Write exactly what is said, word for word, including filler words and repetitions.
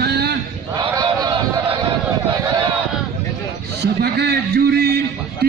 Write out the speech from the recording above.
Saya sebagai juri.